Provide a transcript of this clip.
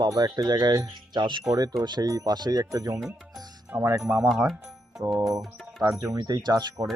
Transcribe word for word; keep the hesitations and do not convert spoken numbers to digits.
বাবা একটা জায়গায় চাষ করে, তো সেই পাশেই একটা জমি, আমার এক মামা হয়, তো তার জমিতেই চাষ করে।